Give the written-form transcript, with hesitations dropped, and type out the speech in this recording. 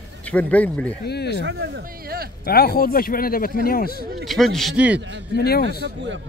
تبان باين مليح. عا خذ باش بعنا دابا 8 ونص. تبان جديد. 8 ونص.